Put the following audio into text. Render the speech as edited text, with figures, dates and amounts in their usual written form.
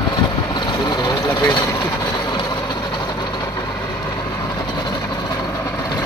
पूरी भांट लपेट।